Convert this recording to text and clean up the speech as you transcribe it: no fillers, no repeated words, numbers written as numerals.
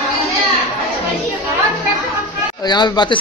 और यहाँ पे बातें।